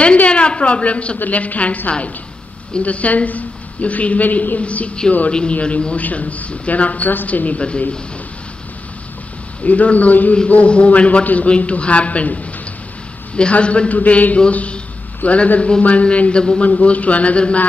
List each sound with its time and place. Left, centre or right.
0.0 s a woman's voice: left
1.2 s a woman's voice: left
2.8 s a woman's voice: left
9.7 s a woman's voice: left
10.5 s a woman's voice: left
13.4 s a woman's voice: left